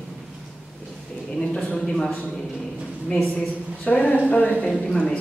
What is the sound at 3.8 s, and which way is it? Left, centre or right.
A woman's voice, left.